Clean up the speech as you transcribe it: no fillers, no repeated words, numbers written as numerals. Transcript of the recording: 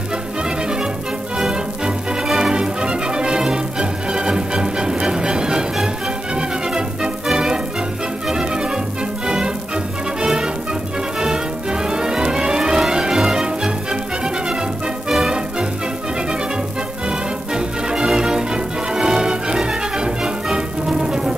(no speech)